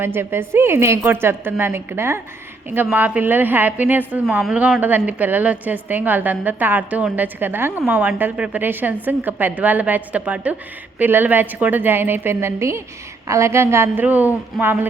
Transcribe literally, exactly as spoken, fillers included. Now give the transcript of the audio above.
అని చెప్పేసి నేను కూడా చెప్తున్నాను ఇక్కడ. ఇంకా మా పిల్లల హ్యాపీనెస్ మామూలుగా ఉండదండి. పిల్లలు వచ్చేస్తే ఇంకా వాళ్ళందరితో ఆడుతూ ఉండొచ్చు కదా. ఇంకా మా వంటల ప్రిపరేషన్స్ ఇంకా పెద్దవాళ్ళ బ్యాచ్తో పాటు పిల్లల బ్యాచ్ కూడా జాయిన్ అయిపోయిందండి. అలాగే ఇంకా అందరూ మామూలుగా.